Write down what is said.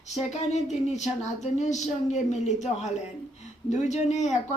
সেখানে তিনি সনাতনের সঙ্গে মিলিত হলেন। দুজনে।